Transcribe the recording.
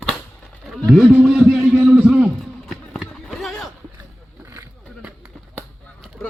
വീണ്ടും ഉയർത്തി അടിക്കാനുള്ള ശ്രമം.